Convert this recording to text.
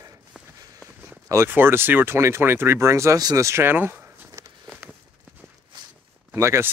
I look forward to see where 2023 brings us in this channel. And like I said,